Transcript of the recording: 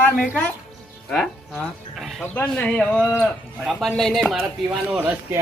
મેકાય? હા. હા. ખબર નહીં હવે. ખબર નહીં, નહીં, મારે પીવાનો રસ કે.